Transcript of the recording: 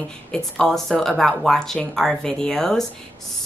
It's also about watching our videos.